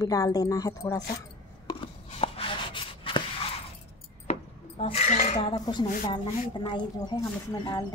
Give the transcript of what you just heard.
भी डाल देना है थोड़ा सा। बस ज़्यादा कुछ नहीं डालना है, इतना ही जो है हम इसमें डाल।